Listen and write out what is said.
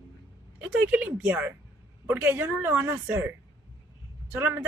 Esto hay que limpiar, porque ellos no lo van a hacer. Solamente.